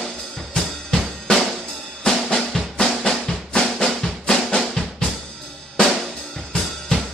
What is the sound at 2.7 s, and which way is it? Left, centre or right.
Drum, centre.